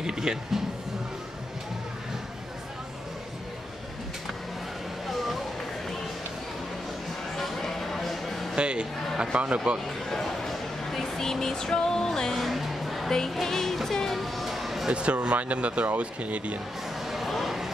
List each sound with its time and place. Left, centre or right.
0.0 s speech: centre
5.0 s music: centre
7.3 s a sound: centre
8.5 s speech: right
9.8 s speech: centre
13.1 s music: centre
14.9 s speech: right
17.0 s a sound: centre